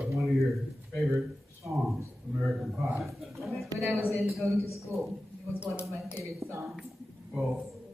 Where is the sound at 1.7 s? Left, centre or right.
Centre.